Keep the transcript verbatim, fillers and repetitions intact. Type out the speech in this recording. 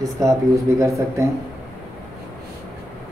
जिसका आप यूज़ भी कर सकते हैं।